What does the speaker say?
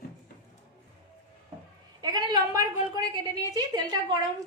এখানে লম্বার গোল করে কেটে নিয়েছি। তেলটা গরম।